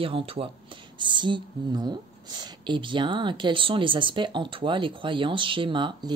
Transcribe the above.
En toi? Si non, eh bien, quels sont les aspects en toi, les croyances, schémas, les